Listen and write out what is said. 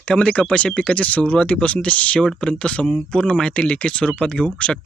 त्यामध्ये कपाशी पिकाची सुरुवातीपासून ते शेवटपर्यंत संपूर्ण माहिती लिखित स्वरूपात घेऊ शकता.